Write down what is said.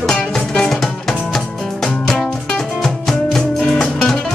(no speech)